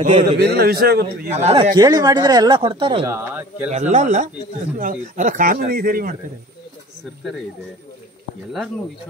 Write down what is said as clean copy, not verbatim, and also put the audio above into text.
ಎಲ್ಲ ವಿಷಯ ಗೊತ್ತು. ಅಲ್ಲ, ಕೇಳಿ ಮಾಡಿದ್ರೆ ಎಲ್ಲ ಕೊಡ್ತಾರೆ ಅವ್ರು. ಎಲ್ಲ ಅಲ್ಲ, ಅಲ್ಲ, ಕಾನೂನು ಸರಿ ಮಾಡ್ತಾರೆ. ಸರ್ಕಾರ ಇದೆ, ಎಲ್ಲರನ್ನೂ.